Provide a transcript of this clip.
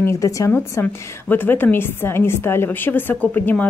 Них дотянуться. Вот в этом месяце они стали вообще высоко подниматься.